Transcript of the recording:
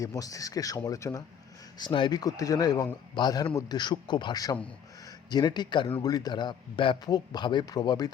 মস্তিষ্কের সমালোচনা, স্নায়বিক উত্তেজনা এবং বাধার মধ্যে সূক্ষ্ম ভারসাম্য জেনেটিক কারণগুলির দ্বারা ব্যাপকভাবে প্রভাবিত।